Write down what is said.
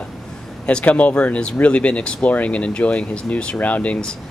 Has come over and has really been exploring and enjoying his new surroundings.